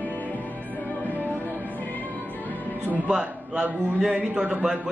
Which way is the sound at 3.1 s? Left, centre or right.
Centre.